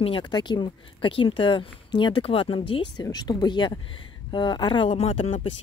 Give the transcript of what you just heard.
Меня к таким каким-то неадекватным действиям, чтобы я орала матом на посетителей.